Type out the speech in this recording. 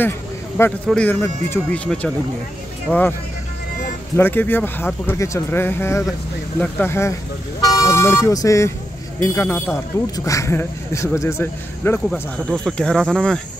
But थोड़ी देर में बीचों बीच में चलेंगे। और लड़के भी अब हाथ पकड़ के चल रहे हैं, लगता है अब लड़कियों से इनका नाता टूट चुका है, इस वजह से लड़कों का सहारा। तो दोस्तों कह रहा था ना मैं।